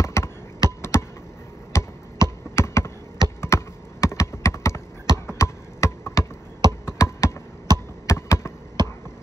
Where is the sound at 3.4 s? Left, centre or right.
Left.